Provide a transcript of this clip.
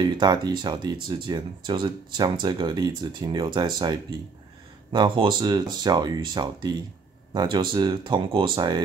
于大 D 小 d 之间，就是像这个例子停留在筛 B，那或是小于小 d，那就是通过筛 A。